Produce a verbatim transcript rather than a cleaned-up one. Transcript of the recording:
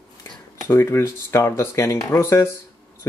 So it will start the scanning process. So